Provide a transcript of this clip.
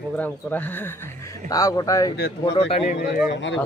Programme করা, তাও গোটায় বড় টানিয়ে নিয়ে।